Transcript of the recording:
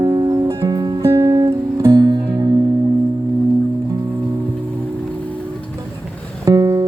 (no speech)